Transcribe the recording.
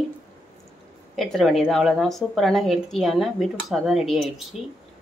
எடுத்துட வேண்டியது, அவ்வளோதான். சூப்பரான ஹெல்த்தியான பீட்ரூட் சாதம் ரெடி ஆகிடுச்சு.